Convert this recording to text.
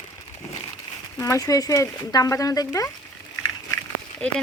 মামাই শুয়ে শুয়ে ড্রাম বাজানো দেখবে। এটা।